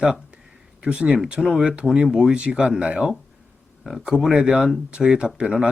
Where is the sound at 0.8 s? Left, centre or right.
Centre.